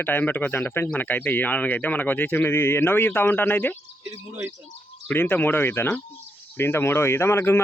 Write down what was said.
Time పెట్టుకోవచ్చు అంట friends. మనకైతే ఈ అయితే మనకు వచ్చేసి ఇది ఎన్నో ఈత ఉంటాను అయితే? ఇది మూడో ఈత. ఇప్పుడు ఇంత మూడో ఈతనా? ఇప్పుడు ఇంత మూడో ఈత మనకు.